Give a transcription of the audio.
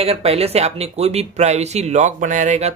अगर पहले से आपने कोई भी प्राइवेसी लॉक बनाया रहेगा।